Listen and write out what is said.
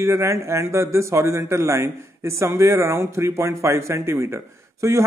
End and this horizontal line is somewhere around 3.5 centimeter. So you